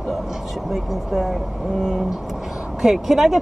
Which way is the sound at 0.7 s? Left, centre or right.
Centre.